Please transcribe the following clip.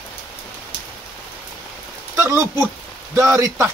Terluput dari.